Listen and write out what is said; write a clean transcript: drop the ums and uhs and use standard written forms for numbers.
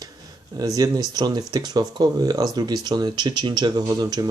Z jednej strony wtyk słuchawkowy, a z drugiej strony trzy cincze wychodzą, czyli.